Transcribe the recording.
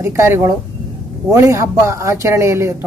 ಅಧಿಕಾರಿಗಳು ಹೋಳಿ ಹಬ್ಬ ಆಚರಣೆಯಲ್ಲಿ.